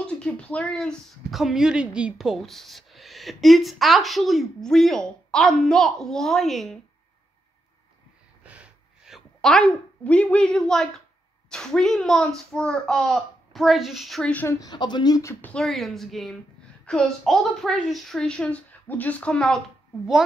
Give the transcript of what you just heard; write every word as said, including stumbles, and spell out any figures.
To Keplerians community posts. It's actually real. I'm not lying. I we waited like three months for uh pre-registration of a new Keplerians game, because all the pre-registrations would just come out one.